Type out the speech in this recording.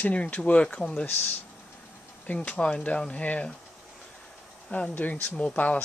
Continuing to work on this incline down here and doing some more